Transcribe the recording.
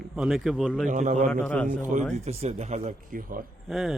অনেকে বললো এখন আবার নতুন কই দিতেছে, দেখা যাক কি হয়। হ্যাঁ।